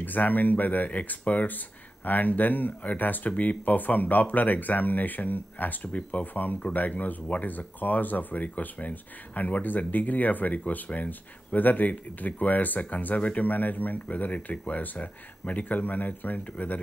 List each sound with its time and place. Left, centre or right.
0.0 s speech: left